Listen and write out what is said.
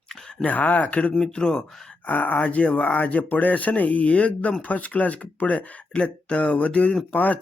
અને હા ખેડૂત મિત્રો, આ જે પડે છે ને એ એકદમ ફર્સ્ટ ક્લાસ પડે, એટલે વધી વધીને 5.